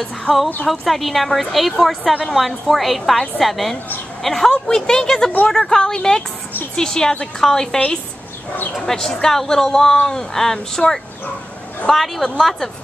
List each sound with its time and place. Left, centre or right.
0.3 s a woman's voice: centre
8.8 s a woman's voice: centre